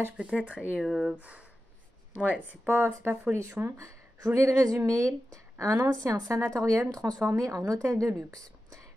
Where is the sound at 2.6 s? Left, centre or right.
Right.